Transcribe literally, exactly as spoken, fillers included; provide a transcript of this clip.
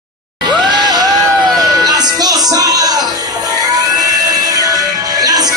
La scossa! La